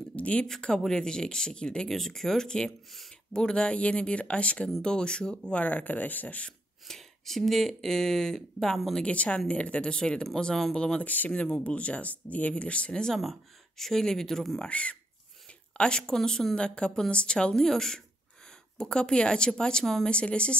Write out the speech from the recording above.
Deyip kabul edecek şekilde gözüküyor ki burada yeni bir aşkın doğuşu var arkadaşlar. Şimdi ben bunu geçen yerde de söyledim. O zaman bulamadık, şimdi mi bulacağız diyebilirsiniz ama şöyle bir durum var. Aşk konusunda kapınız çalınıyor. Bu kapıyı açıp açmama meselesi.